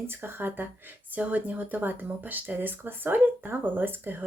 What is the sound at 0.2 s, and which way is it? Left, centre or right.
Speech, right.